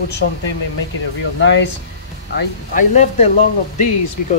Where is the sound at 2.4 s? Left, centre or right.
Left.